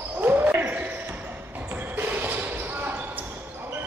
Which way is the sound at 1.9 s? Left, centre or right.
Right.